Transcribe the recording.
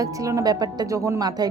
লাগছিল না ব্যাপারটা যখন মাথায়।